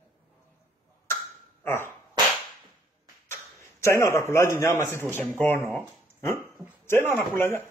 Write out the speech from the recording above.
Ah. China watakulaji nyama, si tuoshe mkono. Huh? China wanakula nyama.